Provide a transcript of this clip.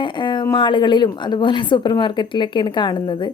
മാളുകളിലും അതുപോലെ സൂപ്പർ മാർക്കറ്റിലൊക്കെയാണ് കാണുന്നത്.